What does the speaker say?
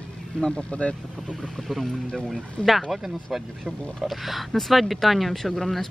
Нам попадается фотограф, которому мы недовольны. Да. Благо на свадьбе все было хорошо. На свадьбе Тане вообще огромное.